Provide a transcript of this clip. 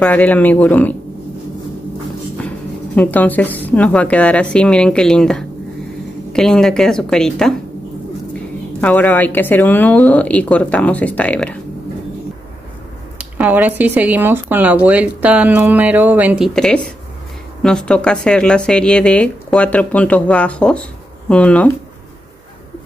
El amigurumi. Entonces nos va a quedar así, miren qué linda. Qué linda queda su carita. Ahora hay que hacer un nudo y cortamos esta hebra. Ahora sí seguimos con la vuelta número 23. Nos toca hacer la serie de 4 puntos bajos. 1,